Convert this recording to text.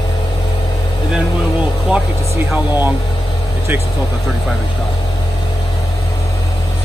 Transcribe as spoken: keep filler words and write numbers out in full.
And then we will clock it to see how long it takes to fill up that thirty-five inch nozzle.